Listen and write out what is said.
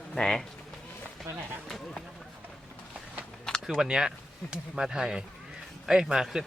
ไหน คือวันเนี้ย มาไทย เอ้ย มาขึ้น